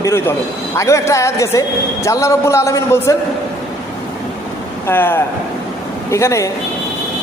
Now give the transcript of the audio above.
বেরোইতে হবে। আগেও একটা আয়াত গেছে যে আল্লাহ রাব্বুল আলামিন বলছেন এখানে।